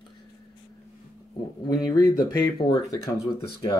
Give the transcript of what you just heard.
When you read the paperwork that comes with this guy,